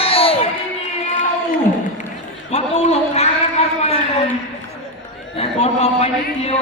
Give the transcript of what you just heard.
ออกไปนิดเดียว ประตูหลงทางแล้วครับแม่ แต่บอลออกไปนิดเดียว